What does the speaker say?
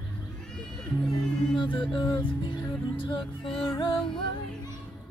Mother Earth, we haven't talked for a while.